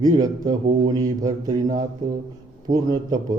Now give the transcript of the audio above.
विरक्त होऊनी भर्तरीनाथ पूर्ण तप.